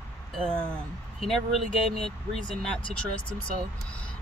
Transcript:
He never really gave me a reason not to trust him, so.